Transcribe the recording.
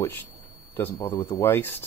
Which doesn't bother with the waste.